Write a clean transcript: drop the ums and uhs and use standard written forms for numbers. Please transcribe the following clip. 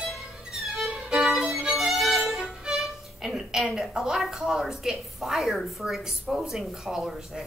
And a lot of callers get fired for exposing callers that